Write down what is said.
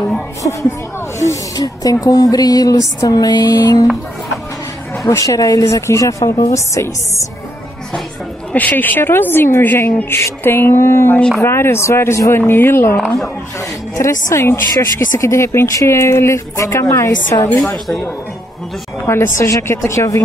Tem com brilhos também. Vou cheirar eles aqui e já falo pra vocês. Achei cheirosinho, gente. Tem vários, vários vanilla, ó. Interessante. Acho que esse aqui, de repente, ele fica mais, sabe? Olha essa jaqueta aqui, ó,